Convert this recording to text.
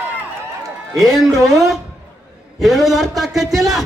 ಏನ್ರು ಹೇಳೋದು ಅರ್ಥ ಆಕೈತಿಲ್ಲ?